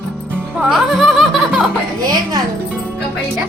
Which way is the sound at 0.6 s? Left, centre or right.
Centre.